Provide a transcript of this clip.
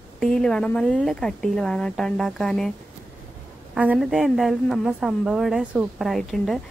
കട്ടിയിൽ വേണം, നല്ല കട്ടിയിൽ വേണം കേട്ടോ ഉണ്ടാക്കാൻ. അങ്ങനത്തെ എന്തായാലും നമ്മളെ സംഭവം ഇവിടെ സൂപ്പറായിട്ടുണ്ട്.